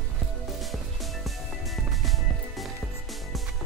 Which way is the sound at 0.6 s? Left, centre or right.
Centre.